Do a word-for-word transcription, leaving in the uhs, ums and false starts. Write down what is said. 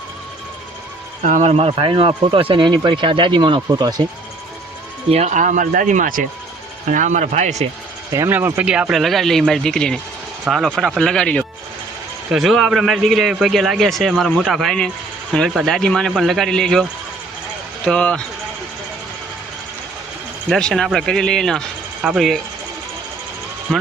આ અમારા મારા ભાઈનો આ ફોટો છે ને એની પરીક્ષા આ દાદીમાનો ફોટો છે. એ આ અમારા દાદીમા છે અને આ અમારા ભાઈ છે. તો એમને પણ પગે આપણે લગાડી લઈએ મારી દીકરીને. તો હાલો ફટાફટ લગાડી લો. તો જો આપણે મારી દીકરી પગે લાગે છે મારા મોટા ભાઈને અને ઓલી દાદીમાને પણ લગાડી લેજો. તો દર્શન આપણે કરી લઈએ ને આપણી.